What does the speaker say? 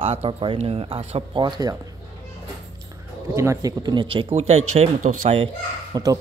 Av tau kom nws av txhob pob thiab yom. Tag kis no ces kuv tus niam tsev kuj caij tsheb mus rau xais, mus rau.